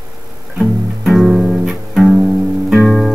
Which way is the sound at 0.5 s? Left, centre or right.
Centre.